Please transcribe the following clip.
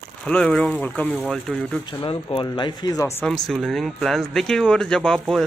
Hello everyone, welcome you all to YouTube channel called Life is Awesome Civil Engineering Plans. देखिए, और जब आप